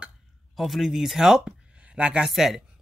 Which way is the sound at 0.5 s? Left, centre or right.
Centre.